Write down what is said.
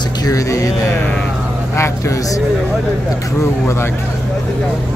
Security, the actors, the crew were like.